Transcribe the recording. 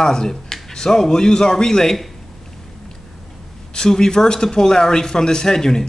Positive. So we'll use our relay to reverse the polarity from this head unit.